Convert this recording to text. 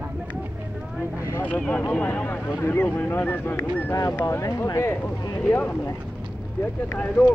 ลูกน้อยก็ไปลูก บ่ได้มา เดี๋ยวจะถ่ายรูป.